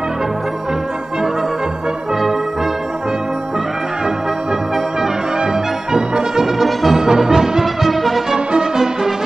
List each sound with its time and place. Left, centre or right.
5.4 s brass instrument: right
6.6 s music: centre
7.0 s music: centre
7.6 s music: centre
8.5 s music: centre